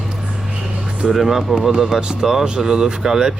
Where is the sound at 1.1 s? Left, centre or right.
Centre.